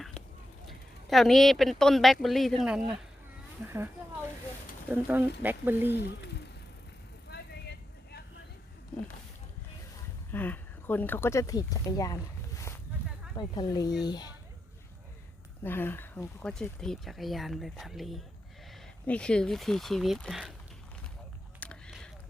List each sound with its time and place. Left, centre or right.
0.7 s speech: centre
4.9 s speech: centre
5.9 s speech: left
7.3 s vehicle: left
10.3 s speech: centre
15.6 s speech: centre
21.6 s a sound: centre